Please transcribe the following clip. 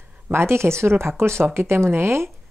마디 개수를 바꿀 수 없기 때문에.